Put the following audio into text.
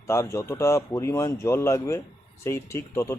তার যতটা পরিমাণ জল লাগবে সেই ঠিক ততটা।